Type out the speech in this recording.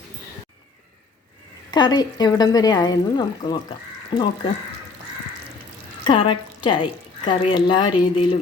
കറി എവിടം വരെ ആയെന്ന് നമുക്ക് നോക്കാം. നോക്ക്, കറക്റ്റായി കറി എല്ലാ രീതിയിലും.